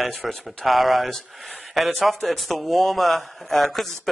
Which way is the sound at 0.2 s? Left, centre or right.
Centre.